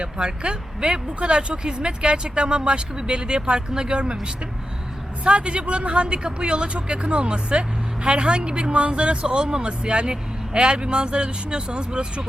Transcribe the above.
Parkı ve bu kadar çok hizmet gerçekten ben başka bir belediye parkında görmemiştim. Sadece buranın handikapı yola çok yakın olması, herhangi bir manzarası olmaması. Yani eğer bir manzara düşünüyorsanız burası çok